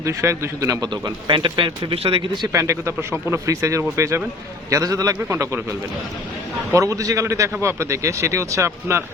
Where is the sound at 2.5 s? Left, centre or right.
Right.